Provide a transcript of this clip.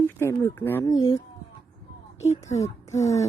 แต่หมึกน้ำลึก ไอ้เถิดเธอ